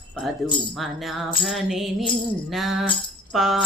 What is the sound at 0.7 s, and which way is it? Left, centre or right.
A woman's voice, centre.